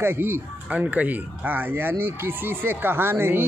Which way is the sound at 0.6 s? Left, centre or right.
Centre.